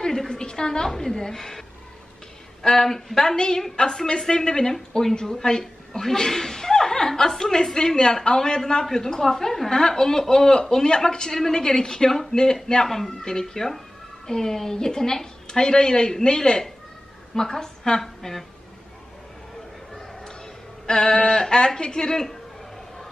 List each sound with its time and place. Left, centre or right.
0.0 s a sound: centre
2.6 s a woman's voice: centre
20.8 s a woman's voice: centre